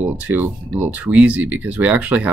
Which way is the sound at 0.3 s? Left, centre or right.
Right.